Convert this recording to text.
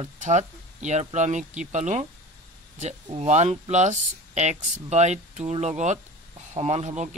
অৰ্থাৎ ইয়াৰ পৰা আমি কি পালোঁ যে 1 plus x by 2ৰ লগত সমান হ'ব।